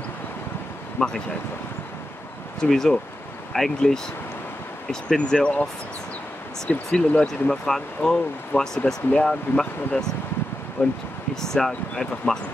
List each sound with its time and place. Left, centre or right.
0.9 s speech: centre
2.6 s speech: centre
6.7 s speech: centre
10.8 s speech: left
11.4 s speech: centre